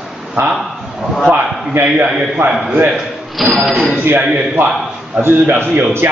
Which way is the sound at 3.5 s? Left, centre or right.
Centre.